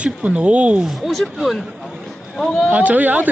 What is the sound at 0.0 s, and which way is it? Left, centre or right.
Speech, centre.